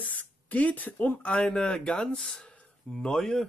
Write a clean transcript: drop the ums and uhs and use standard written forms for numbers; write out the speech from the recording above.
Es geht um eine ganz neue